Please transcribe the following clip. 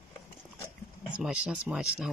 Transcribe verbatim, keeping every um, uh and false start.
Смачно, смачно.